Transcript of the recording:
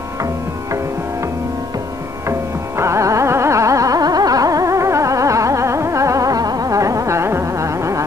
(no speech)